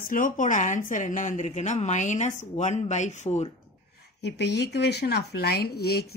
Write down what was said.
ஸ்லோப்போட answer என்ன வந்திருக்குன்னா -1/4. இப்போ equation of line AQ.